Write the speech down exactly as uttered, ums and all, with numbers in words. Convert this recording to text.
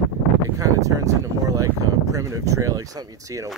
It kind of turns into more like a primitive trail, like something you'd see in a